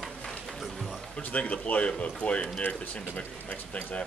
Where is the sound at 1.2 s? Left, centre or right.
Left.